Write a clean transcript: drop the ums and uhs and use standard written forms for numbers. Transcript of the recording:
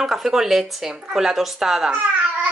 Un café con leche, con la tostada.